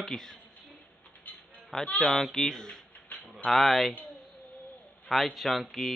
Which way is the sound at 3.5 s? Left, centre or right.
Centre.